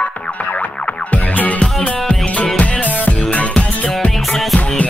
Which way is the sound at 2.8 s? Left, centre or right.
Left.